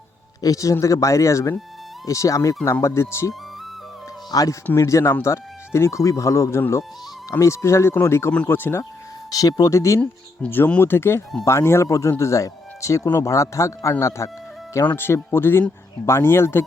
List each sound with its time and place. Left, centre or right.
0.4 s speech: left
2.8 s speech: left
4.3 s speech: left
4.8 s speech: left
9.3 s speech: left
10.4 s speech: centre
10.8 s speech: left
14.9 s speech: left